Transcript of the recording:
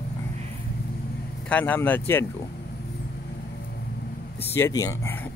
看他们的建筑，斜顶。